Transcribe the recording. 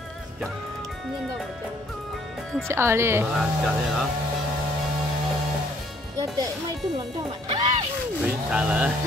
Chị ở đi. Giờ để mấy tôi lần thôi mà. Quý xa lỡ.